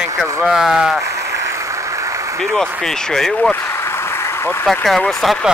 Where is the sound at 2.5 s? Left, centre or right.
Centre.